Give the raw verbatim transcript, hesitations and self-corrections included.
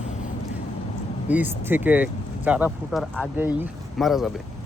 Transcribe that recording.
বীজ থেকে চারা ফোটার আগেই মারা যাবে।